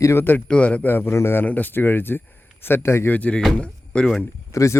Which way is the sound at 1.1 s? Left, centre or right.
Left.